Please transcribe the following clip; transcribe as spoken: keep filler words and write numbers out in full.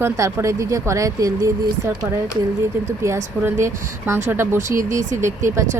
তারপরে এদিকে কড়াইয়ে তেল দিয়ে দিয়েছি, আর কড়াইয়ে তেল দিয়ে কিন্তু পেঁয়াজ ফোড়ন দিয়ে মাংসটা বসিয়ে দিয়েছি, দেখতেই পাচ্ছ।